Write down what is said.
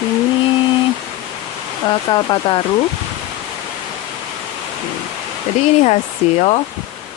Ini Kalpataru. Jadi ini hasil.